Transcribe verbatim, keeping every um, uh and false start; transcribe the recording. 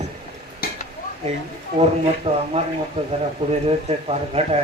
এই ওর মতো আমার মতো যারা পড়ে রয়েছে পারঘাটায়।